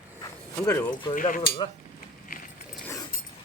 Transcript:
ಹಂಗಾರೆ ಅವಕ್ಕೆ ಇದಾಗೋದಿಲ್ಲ.